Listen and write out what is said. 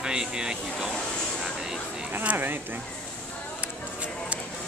Anything like you don't have anything. I don't have anything.